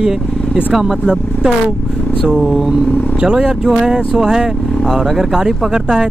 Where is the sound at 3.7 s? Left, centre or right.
Centre.